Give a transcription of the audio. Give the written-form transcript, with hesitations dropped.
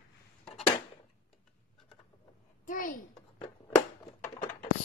3.